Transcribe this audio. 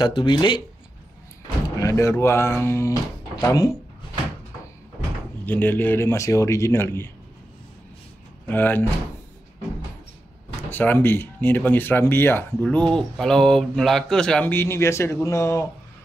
Satu bilik, ada ruang tamu. Jendela dia masih original lagi. Dan serambi, ni dia panggil serambi lah. Dulu kalau Melaka serambi ni biasa dia guna.